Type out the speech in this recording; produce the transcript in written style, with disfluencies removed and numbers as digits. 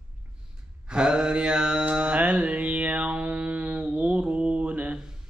Hal yanzuruna.